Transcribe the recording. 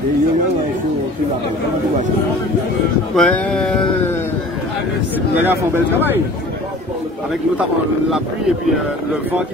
Ouais, sé boug-la ka fè an bèl travay. Avec notamment la pluie et puis le vent qui